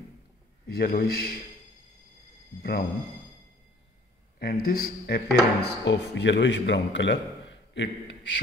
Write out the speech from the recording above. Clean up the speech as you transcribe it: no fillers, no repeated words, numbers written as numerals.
Yellowish brown, and this appearance of yellowish brown color, it